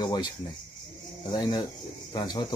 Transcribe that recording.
ꯋꯥꯔꯤ ꯁꯥꯟꯅꯩ꯫ ꯑꯗ ꯑꯩꯅ ꯇ꯭ꯔꯥꯟꯁꯐꯔ꯫